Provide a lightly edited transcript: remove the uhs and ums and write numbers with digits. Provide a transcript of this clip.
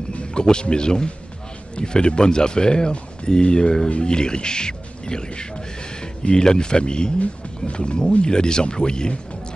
Une grosse maison, il fait de bonnes affaires et il est riche. Il est riche. Il a une famille, comme tout le monde, il a des employés.